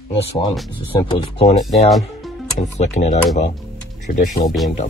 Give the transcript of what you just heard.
This one is as simple as pulling it down and flicking it over. Traditional BMW.